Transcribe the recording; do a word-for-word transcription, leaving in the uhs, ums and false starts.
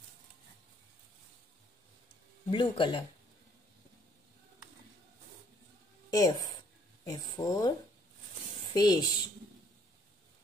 Blue color. F. F for fish.